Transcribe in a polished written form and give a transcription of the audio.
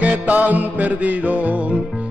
Que tan perdido.